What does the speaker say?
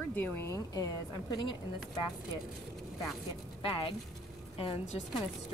We're doing is I'm putting it in this bag and just kind of